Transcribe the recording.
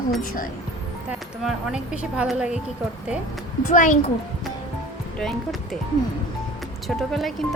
সহজ হয়। তা তোমার অনেক বেশি ভালো লাগে কি করতে? ড্রয়িং করতে। ড্রয়িং করতে? হুম। ছোটবেলায় কিন্তু।